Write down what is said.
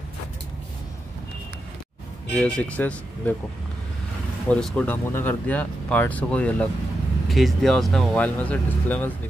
ये 6S देखो, और इसको ढमूना कर दिया, पार्ट्स को ही अलग खींच दिया उसने मोबाइल में से, डिस्प्ले में से।